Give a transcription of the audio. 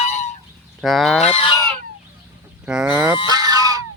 ครับ ครับ